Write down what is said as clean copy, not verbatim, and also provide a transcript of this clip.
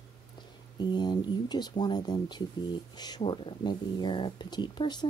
and you just wanted them to be shorter. Maybe you're a petite person.